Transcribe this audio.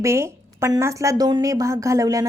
बे 50ला 2ने भाग घालवल्यानंतर.